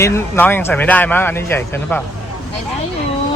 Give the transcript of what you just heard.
นี่น้องยังใส่ไม่ได้มั้งอันนี้ใหญ่เกินหรือเปล่า ได้อยู่